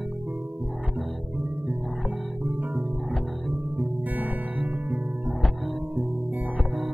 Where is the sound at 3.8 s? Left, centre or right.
Right.